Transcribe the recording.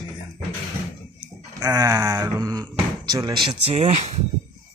Room চলে এসেছে।